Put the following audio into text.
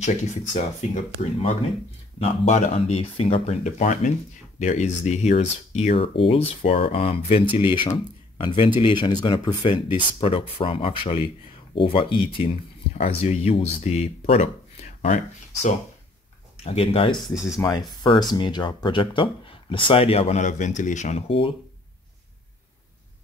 Check if it's a fingerprint magnet. Not bad on the fingerprint department. There is the ear holes for ventilation, and ventilation is going to prevent this product from actually overeating as you use the product. All right, so again guys, this is my first major projector. On the side you have another ventilation hole.